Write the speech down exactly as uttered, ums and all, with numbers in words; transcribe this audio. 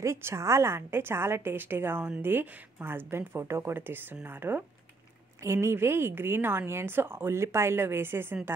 చాలా అంటే చాలా టేస్టీగా ఉంది. మా హస్బెండ్ ఫోటో కూడా తీస్తున్నారు. ఎనీవే, ఈ గ్రీన్ ఆనియన్స్ ఉల్లిపాయల్లో వేసేసిన.